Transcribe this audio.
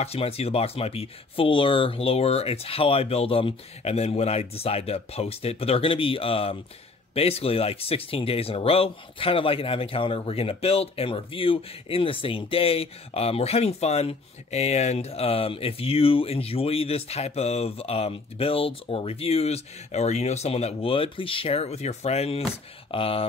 You might see the box might be fuller, lower. It's how I build them, and then when I decide to post it. But they're going to be basically like 16 days in a row, kind of like an advent calendar. We're going to build and review in the same day. We're having fun, and if you enjoy this type of builds or reviews, or you know someone that would, please share it with your friends.